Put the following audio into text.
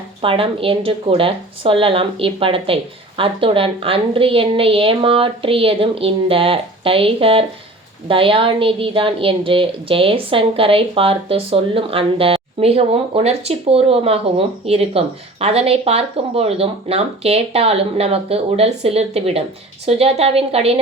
படம் என்று கூட சொல்லலாம் இப்படத்தை. அத்துடன் அன்று என்னை ஏமாற்றியதும் இந்த டைகர் தயாநிதிதான் என்று ஜெயசங்கரை பார்த்து சொல்லும் அந்த மிகவும் உணர்ச்சி பூர்வமாகவும் இருக்கும். அதனை பார்க்கும் பொழுதும் நாம் கேட்டாலும் நமக்கு உடல் சிலிர்த்துவிடும். சுஜாதாவின் கடின.